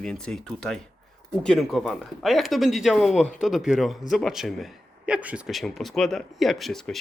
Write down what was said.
Więcej tutaj ukierunkowane. A jak to będzie działało, to dopiero zobaczymy, jak wszystko się poskłada i jak wszystko się